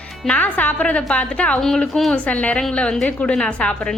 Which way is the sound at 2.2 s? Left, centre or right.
Left.